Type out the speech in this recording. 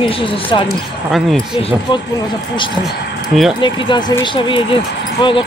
Nisu za sadnju. A nisu, Jer su potpuno zapuštene. Ja. Neki dan sam išla vidjeti, ono.